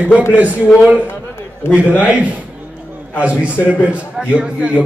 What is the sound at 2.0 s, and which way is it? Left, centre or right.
A man's voice, right.